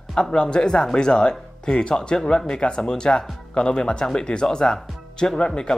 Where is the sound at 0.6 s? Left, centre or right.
Left.